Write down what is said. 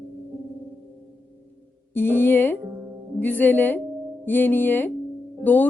İyiye, güzele, yeniye, doğru.